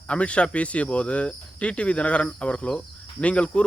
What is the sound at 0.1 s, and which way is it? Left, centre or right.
Speech, left.